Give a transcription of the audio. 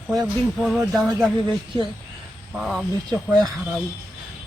কয়েকদিন পর পর দামে দামে বেচছে, বেচছে কয়েক হারাই।